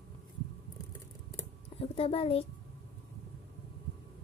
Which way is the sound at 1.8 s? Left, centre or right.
Left.